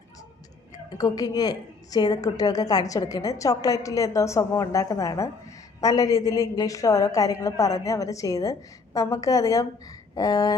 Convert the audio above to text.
Cooking ചെയ്ത് കുട്ടികൾക്ക് കാണിച്ചു കൊടുക്കുകയാണ്. ചോക്ലേറ്റിൽ എന്തോ സംഭവം ഉണ്ടാക്കുന്നതാണ്. നല്ല രീതിയിൽ ഇംഗ്ലീഷിൽ ഓരോ കാര്യങ്ങൾ പറഞ്ഞ് അവർ ചെയ്ത് നമുക്ക് അധികം.